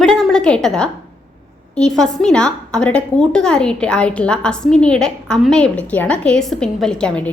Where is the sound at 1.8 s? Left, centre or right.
Centre.